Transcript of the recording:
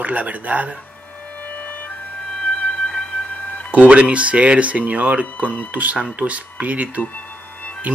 La verdad. Cubre mi ser, Señor, con tu Santo Espíritu y